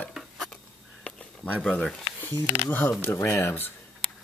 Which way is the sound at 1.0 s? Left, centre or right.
Centre.